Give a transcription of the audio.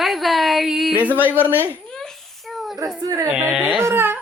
Bye bye. Grace bye പറഞ്ഞേ. Dress.